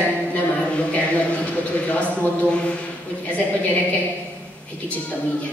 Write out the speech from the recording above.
Nem árulok el nagy titkot, hogy azt mondom, hogy ezek a gyerekek egy kicsit a mi.